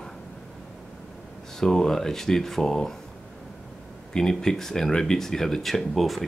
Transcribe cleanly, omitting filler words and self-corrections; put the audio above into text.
So actually for guinea pigs and rabbits, you have to check both.